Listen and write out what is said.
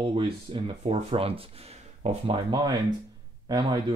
Always in the forefront of my mind, am I doing